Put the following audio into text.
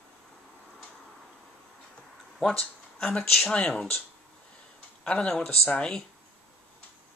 What? I'm a child. I don't know what to say.